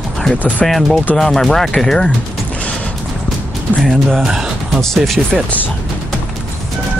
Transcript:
I got the fan bolted on my bracket here, and let's see if she fits.